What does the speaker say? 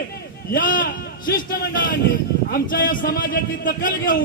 या शिष्टमंडळांनी आमच्या या समाजाची दखल घेऊन.